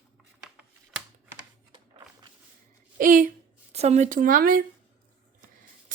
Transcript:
I co my tu mamy?